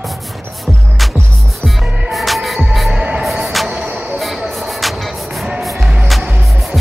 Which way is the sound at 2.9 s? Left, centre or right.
Right.